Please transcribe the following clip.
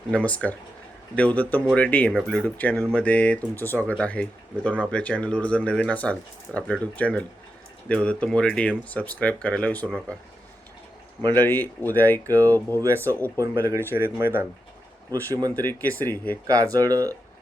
नमस्कार, देवदत्त मोरे DM आपल्या YouTube चॅनलमध्ये तुमचं स्वागत आहे. मित्रांनो, आपल्या चॅनलवर जर नवीन असाल तर आपल्या YouTube channel Devdatt More DM subscribe करायला विसरू नका. मंडळी, उद्या एक भव्य असं ओपन बैलगाडी शर्यत मैदान, कृषी मंत्री केसरी हे काझड.